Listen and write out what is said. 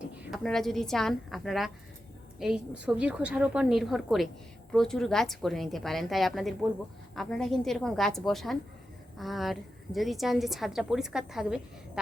আপনারা যদি চান আপনারা এই সবজির খোসার ওপর নির্ভর করে প্রচুর গাছ করে নিতে পারেন। তাই আপনাদের বলবো আপনারা কিন্তু এরকম গাছ বসান। আর যদি চান যে ছাদটা পরিষ্কার থাকবে।